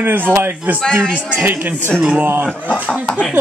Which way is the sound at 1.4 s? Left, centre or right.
Right.